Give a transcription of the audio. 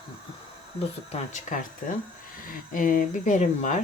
Buzluktan çıkarttığım. Biberim var.